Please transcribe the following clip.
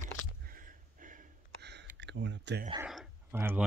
Going up there. I have